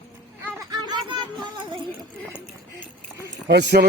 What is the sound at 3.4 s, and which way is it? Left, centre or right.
Speech, right.